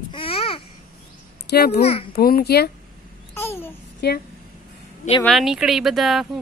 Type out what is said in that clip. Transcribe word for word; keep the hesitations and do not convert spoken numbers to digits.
ક્યાં ભૂમ ભૂમ ક્યાં ક્યાં એ વા નીકળે એ બધા શું?